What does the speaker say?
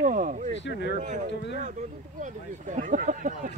Is there an airport over there? Tutti quanti ci stanno.